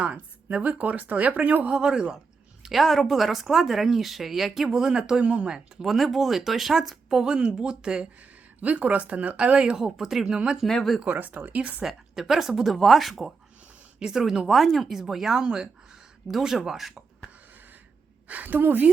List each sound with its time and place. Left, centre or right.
0.5 s speech: right
1.7 s speech: centre
2.6 s speech: centre
5.8 s speech: centre
8.6 s speech: right
9.7 s speech: centre
11.0 s speech: right
11.8 s speech: centre
18.3 s speech: right